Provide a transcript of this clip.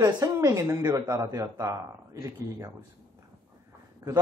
생명의 능력을 따라 되었다. 이렇게 얘기하고 있습니다. 그